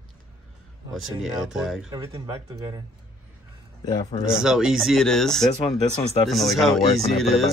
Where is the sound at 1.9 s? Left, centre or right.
Centre.